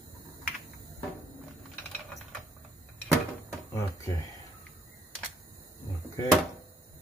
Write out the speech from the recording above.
Ok. Ok.